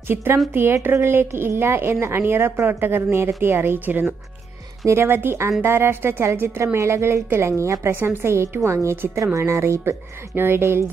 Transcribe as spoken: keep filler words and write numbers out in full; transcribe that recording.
ചിത്രം തിയേറ്ററുകളിലേക്ക് ഇല്ല എന്ന് അണിയറ പ്രവർത്തകർ നേരത്തെ അറിയിച്ചിരുന്നു. നിരവധി അന്താരാഷ്ട്ര ചലച്ചിത്രമേളകളിൽ തിളങ്ങിയ പ്രശംസ ഏറ്റുവാങ്ങിയ ചിത്രമാണ് അറിയിപ്പ്. നോയിഡയിൽ.